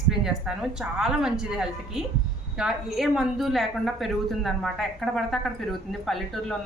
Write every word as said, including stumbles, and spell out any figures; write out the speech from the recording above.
Explain చేస్తాను. చాలా మంచిది హెల్త్కి. ఏ మందు లేకుండా పెరుగుతుంది అనమాట. ఎక్కడ పడితే అక్కడ పెరుగుతుంది. పల్లెటూరులో.